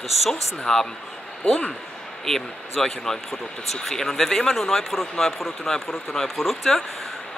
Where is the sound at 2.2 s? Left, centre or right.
Centre.